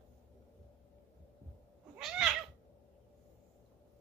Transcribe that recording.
(no speech)